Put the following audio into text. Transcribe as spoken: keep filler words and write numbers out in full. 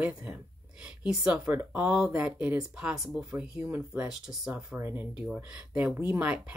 With him. He suffered all that it is possible for human flesh to suffer and endure, that we might